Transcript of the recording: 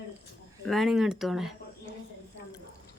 വേണമെങ്കിൽ എടുത്തോളെ.